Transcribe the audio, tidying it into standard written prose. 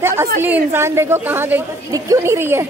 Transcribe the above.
असली इंसान देखो कहाँ गई, दिख क्यों नहीं रही है।